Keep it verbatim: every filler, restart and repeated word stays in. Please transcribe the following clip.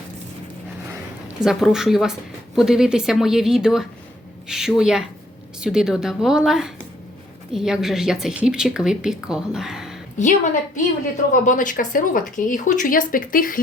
Запрошую вас подивитися моє відео, що я сюди додавала і як же ж я цей хлібчик випікала. Є в мене півлітрова баночка сироватки, і хочу я спекти хліб.